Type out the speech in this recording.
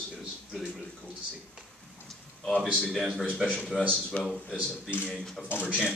It was really, really cool to see. Well, obviously, Dan's very special to us as well as being a former champion.